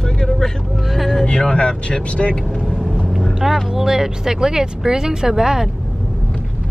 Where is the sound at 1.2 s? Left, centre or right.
Left.